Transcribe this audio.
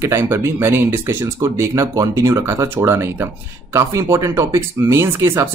के टाइम पर भी मैंने इन डिस्कशंस को देखना कंटिन्यू रखा था, छोड़ा नहीं था। काफी important topics mains के हिसाब से।